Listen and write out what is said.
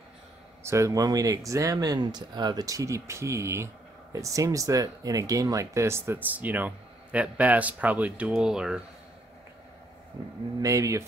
So when we examined the TDP, it seems that in a game like this that's, you know, at best probably dual or maybe a